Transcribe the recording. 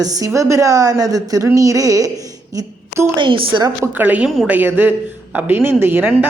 சிவபிரானது திருநீரே இத்துணை சிறப்புகளையும் உடையது அப்படின்னு இந்த இரண்டாவது.